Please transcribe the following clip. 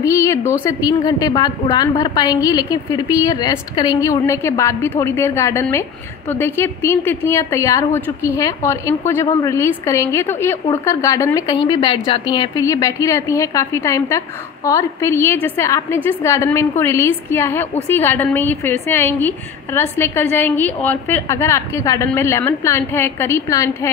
भी ये 2 से 3 घंटे बाद उड़ान भर पाएंगी, लेकिन फिर भी ये रेस्ट करेंगी उड़ने के बाद भी थोड़ी देर गार्डन में। तो देखिए 3 तितलियां तैयार हो चुकी हैं और इनको जब हम रिलीज़ करेंगे तो ये उड़कर गार्डन में कहीं भी बैठ जाती हैं। फिर ये बैठी रहती हैं काफ़ी टाइम तक और फिर ये जैसे आपने जिस गार्डन में इनको रिलीज़ किया है उसी गार्डन में ये फिर से आएंगी, रस लेकर जाएंगी। और फिर अगर आपके गार्डन में लेमन प्लांट है, करी प्लांट है।